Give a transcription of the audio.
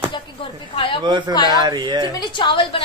जाके घर पे खाया, वो सुना रही है। फिर मैंने चावल बना।